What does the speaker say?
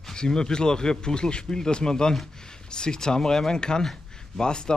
Ist immer ein bisschen auch wie ein Puzzlespiel, dass man dann sich zusammenreimen kann, was da